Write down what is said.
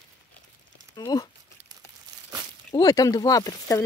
Ой, там два, представляете?